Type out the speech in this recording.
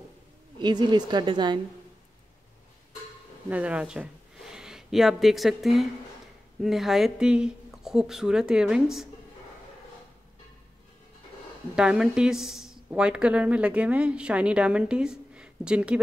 Easily इसका design नज़र आ जाए। ये आप देख सकते हैं, निहायत ही खूबसूरत earrings, diamond tease white colour में लगे हुए हैं, shiny diamond tease, जिनकी।